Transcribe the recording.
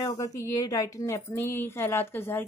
होगा कि ये राइटर ने अपने ही ख्यालात का इजहार।